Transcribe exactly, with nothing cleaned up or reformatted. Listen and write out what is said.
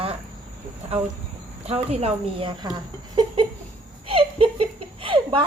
เอาเท่าที่เรามีอะค่ะ บ้าน